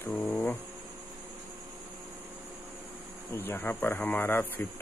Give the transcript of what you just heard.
तो यहाँ पर हमारा 50।